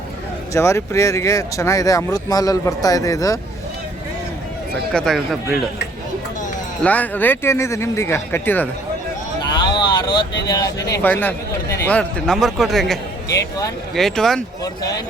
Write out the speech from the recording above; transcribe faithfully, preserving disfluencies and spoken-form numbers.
ಜವಾರಿ ಪ್ರಿಯರಿಗೆ ಚೆನ್ನಾಗಿದೆ. ಅಮೃತ್ ಮಹಲಲ್ಲಿ ಬರ್ತಾ ಇದೆ ಇದು. ಸಖತ್ತಾಗಿರುತ್ತೆ ಬ್ರೀಡ್. ಲಾ ರೇಟ್ ಏನಿದೆ ನಿಮ್ದೀಗ ಕಟ್ಟಿರೋದು? ನಾವು ಅರವತ್ತೈದು ಹೇಳತ್ತೀನಿ. ಫೈನಲ್? ಕೊಡ್ತೇನೆ. ಬರ್ತೀನಿ. ನಂಬರ್ ಕೊಡ್ರಿ ಹಂಗೆ. Eight one eight one four seven.